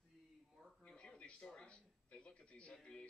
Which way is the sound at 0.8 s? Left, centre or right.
Left.